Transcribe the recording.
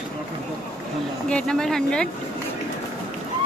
Gate number 100।